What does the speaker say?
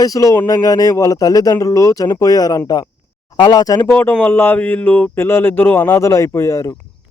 వయసులో ఉండంగానే వాళ్ళ తల్లిదండ్రులు చనిపోయారంట. అలా చనిపోవడం వల్ల వీళ్ళు పిల్లలిద్దరూ అనాథలు అయిపోయారు.